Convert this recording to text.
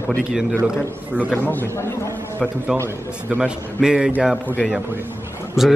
Produits qui viennent de localement, mais pas tout le temps, c'est dommage. Mais il y a un progrès, il y a un progrès. Vous allez